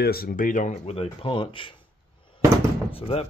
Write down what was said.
This and beat on it with a punch. So that